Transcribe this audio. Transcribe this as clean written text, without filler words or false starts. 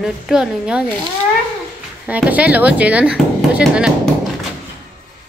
Nó trưa nó nhớ vậy. Có sẽ lỗ chuyện đó nè, có sẽ nữa nè.